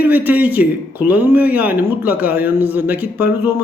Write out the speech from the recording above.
Ve T2 kullanılmıyor. Yani mutlaka yanınızda nakit paranız olması.